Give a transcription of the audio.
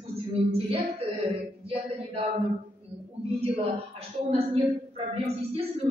Искусственный интеллект. Где-то недавно увидела, а что у нас нет проблем с естественным.